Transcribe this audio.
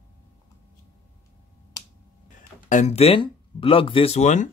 And then plug this one.